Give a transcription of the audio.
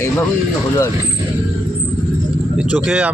এইভাবেই হলো আর কি। চোখে।